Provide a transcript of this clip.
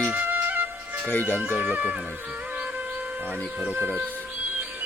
काही जाणकार लोक म्हणायचे आणि खरोखरच.